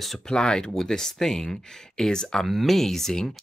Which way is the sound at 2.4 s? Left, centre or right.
Centre.